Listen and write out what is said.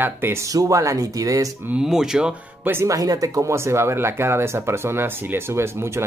Te suba la nitidez mucho, pues imagínate cómo se va a ver la cara de esa persona si le subes mucho la